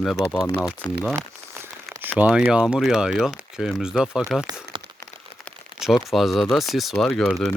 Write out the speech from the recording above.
Babanın altında. Şu an yağmur yağıyor köyümüzde fakat çok fazla da sis var gördüğünüz.